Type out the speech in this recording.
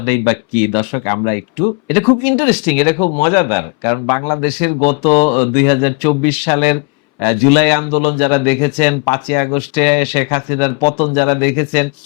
বা কি দর্শক, আমরা একটু, এটা খুব ইন্টারেস্টিং, এটা খুব মজাদার, কারণ বাংলাদেশের গত 2024 সালের জুলাই আন্দোলন যারা দেখেছেন, 5ই আগস্টে শেখ হাসিনার পতন যারা দেখেছেন,